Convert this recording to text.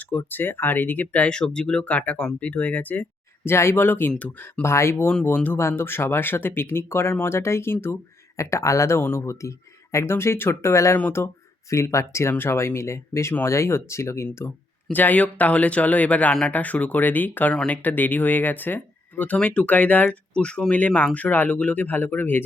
করছে, আর এদিকে প্রায় সবজিগুলো কাটা কমপ্লিট হয়ে গেছে। যাই বলো কিন্তু ভাই বোন বন্ধু বান্ধব সবার সাথে পিকনিক করার মজাটাই কিন্তু একটা আলাদা অনুভূতি। একদম সেই ছোট্টবেলার মতো ফিল পাচ্ছিলাম সবাই মিলে, বেশ মজাই হচ্ছিল কিন্তু। যাই হোক, তাহলে চলো এবার রান্নাটা শুরু করে দিই, কারণ অনেকটা দেরি হয়ে গেছে। প্রথমে টুকাইদার পুষ্প মিলে মাংসর আলুগুলোকে ভালো করে ভেজে।